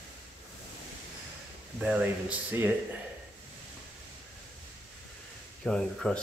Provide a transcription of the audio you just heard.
Barely even see it. Going across.